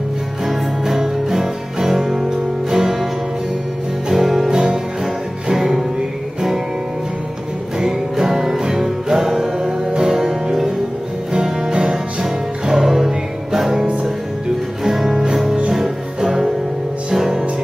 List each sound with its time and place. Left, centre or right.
0.5 s music: centre
4.1 s music: centre
4.5 s music: right
5.5 s music: centre
7.8 s music: centre
11.3 s music: right
12.7 s music: centre